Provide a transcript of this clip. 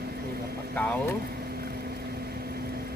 นี่ครับปลาเก๋า